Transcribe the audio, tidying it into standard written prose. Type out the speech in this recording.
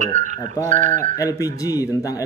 apa LPG, tentang.